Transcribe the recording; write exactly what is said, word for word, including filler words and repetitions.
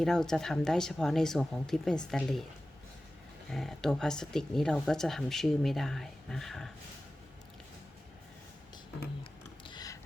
เราจะทำได้เฉพาะในส่วนของที่เป็นสแตนเลส ตัวพลาสติกนี้เราก็จะทำชื่อไม่ได้นะคะ